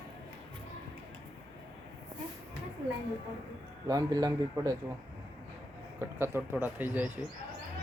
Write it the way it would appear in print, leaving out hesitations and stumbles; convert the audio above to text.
લાંબી લાંબી પડે, જો કટકા થોડા થોડા થઈ જાય છે.